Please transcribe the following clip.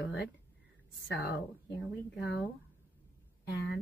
Good. So here we go. And